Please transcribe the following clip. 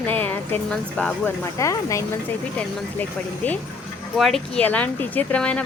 10 months బాబు అనమాట. 9 months అయిపోయి 10 months లేక పడింది. వాడికి ఎలాంటి విచిత్రమైన.